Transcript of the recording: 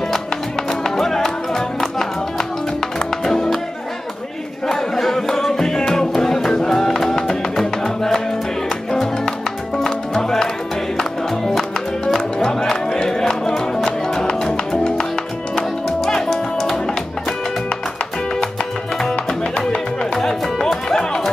What I'm talking about. You'll never have a pink Come back, baby, come. Come back, baby, come. Come back, baby, I wanna be. That's different. That's a pop song.